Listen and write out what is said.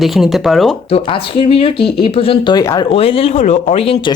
দেখে নিতে পারো। তো আজকের ভিডিওটি এই পর্যন্তই। আর OLL হলো ওরিয়েন্টাল।